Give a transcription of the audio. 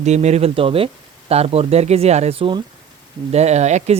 দিয়ে মেরে ফেলতে হবে। তারপর 1.5 কেজি হারে চুন, 1 কেজি।